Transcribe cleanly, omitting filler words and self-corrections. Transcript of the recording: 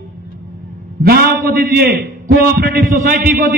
गांव को दीजिए, कोऑपरेटिव सोसाइटी को।